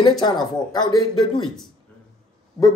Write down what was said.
Ne China foɔ, they do it.